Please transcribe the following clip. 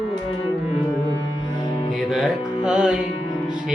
এ দেখায়।